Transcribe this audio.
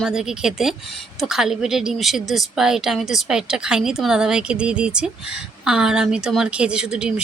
আমাদেরকে খেতে। তো খালি পেটে ডিম সিদ্ধ স্প্রাইট, আমি তো স্প্রাইটটা খাইনি, তোমার দাদাভাইকে দিয়ে দিয়েছি। আর আমি তোমার খেয়েছি শুধু ডিম।